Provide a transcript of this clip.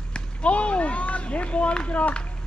ओ ये बॉल गिरा।